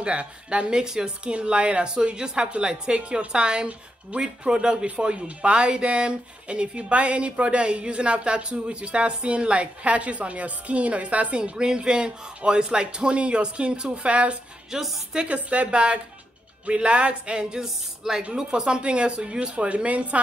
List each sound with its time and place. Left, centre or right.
0.0 s speech: right
4.8 s speech: right
11.3 s speech: right
14.7 s speech: centre
15.1 s a woman's voice: right